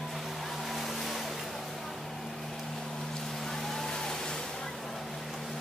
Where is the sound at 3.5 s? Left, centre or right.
Centre.